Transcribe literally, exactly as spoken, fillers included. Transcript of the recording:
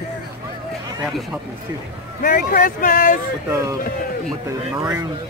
They have the puppies too. Merry Christmas! With the with the maroon.